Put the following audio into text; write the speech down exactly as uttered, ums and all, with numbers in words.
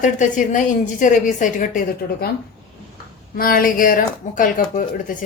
എടുത്ത് വെച്ചിരുന്ന ഇഞ്ചി ചെറിയ പീസായിട്ട് കട്ട് ചെയ്തിട്ട് കൊടുക്കാം. നാളികേരം മുക്കാൽ കപ്പ് എടുത്ത്.